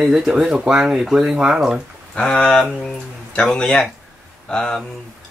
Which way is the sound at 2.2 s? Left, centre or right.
Centre.